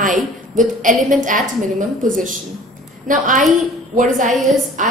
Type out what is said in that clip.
I with element at minimum position. Now I, what is I is?